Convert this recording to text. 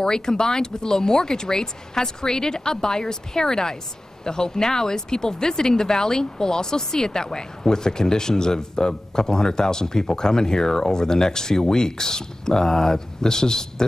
Combined with low mortgage rates has created a buyer's paradise. The hope now is people visiting the valley will also see it that way. With the conditions of a couple hundred thousand people coming here over the next few weeks, this